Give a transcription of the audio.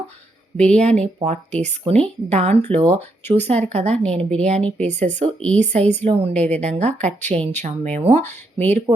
Biryani pot తీసుకుని దాంట్లో చూసారు కదా, నేను బిర్యానీ పీసెస్ ఈ సైజులో ఉండే విధంగా కట్ చేయించాము మేము. మీరు.